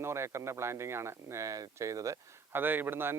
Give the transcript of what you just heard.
200 ഏക്കറിന്റെ planting ആണ് ചെയ്തത്. അത് ഇവിടുന്ന് തന്നെ.